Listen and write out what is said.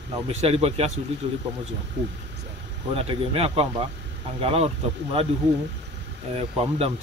Na umeshalipwa kiasi ulicholipwa mwezi wa 10. Kwa hiyo nategemea kwamba angalau mradi huu kwa muda.